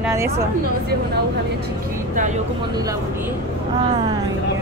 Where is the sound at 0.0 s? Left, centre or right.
Centre.